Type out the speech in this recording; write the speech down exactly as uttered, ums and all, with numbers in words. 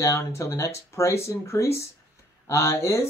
Down until the next price increase uh, is.